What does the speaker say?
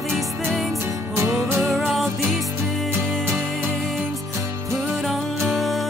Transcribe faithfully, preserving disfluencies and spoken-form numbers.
These things, over all these things, put on love.